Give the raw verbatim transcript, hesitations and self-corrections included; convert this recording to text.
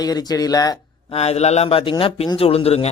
காய்கறி செடியில் இதுலெல்லாம் பார்த்தீங்கன்னா பிஞ்சு உளுந்துருங்க.